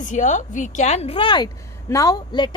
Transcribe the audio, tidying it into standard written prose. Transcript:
Here we can write. Now let